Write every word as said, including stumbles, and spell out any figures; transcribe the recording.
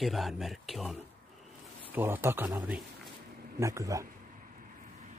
Kevään merkki on tuolla takanani näkyvä.